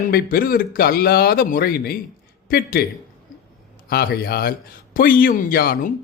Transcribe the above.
அன்பை பெறுவதற்கு அல்லாத முறையினை பெற்றேன். ஆகையால் பொய்யும் யானும்.